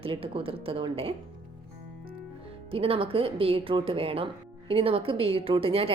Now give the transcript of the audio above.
ിട്ട് കുതിർത്തതുകൊണ്ട്. പിന്നെ നമുക്ക് ബീട്രൂട്ട് വേണം. ഇനി നമുക്ക് ബീട്രൂട്ട് ഞാൻ